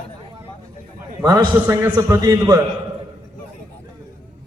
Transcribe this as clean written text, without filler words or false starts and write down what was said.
महाराष्ट्र संघाचं प्रतिनिधित्व.